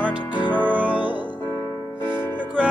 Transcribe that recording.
To curl.